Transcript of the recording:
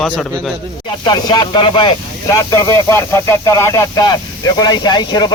62 रुपये काय? 76, 76 रुपये, 76 रुपये एक वार, 77, 78, 79, 80 रुपये.